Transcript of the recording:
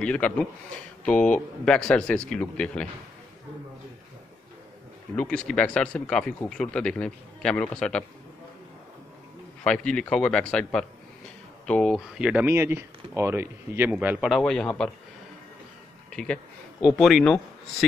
Clear कर दूं तो बैक साइड से इसकी लुक देख लें। लुक इसकी बैक साइड से भी काफ़ी खूबसूरत है, देख लें कैमरों का सेटअप, 5G लिखा हुआ है बैक साइड पर। तो ये डमी है जी और ये मोबाइल पड़ा हुआ है यहाँ पर, ठीक है। Oppo Reno 6।